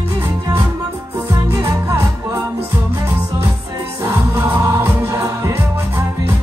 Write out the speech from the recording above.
Ijambo dusangira akagwa musome rusose. Yewe kabiri.